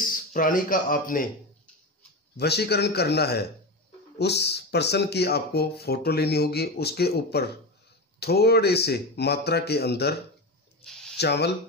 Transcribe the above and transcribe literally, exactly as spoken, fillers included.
इस प्राणी का आपने वशीकरण करना है उस पर्सन की आपको फोटो लेनी होगी, उसके ऊपर थोड़े से मात्रा के अंदर चावल।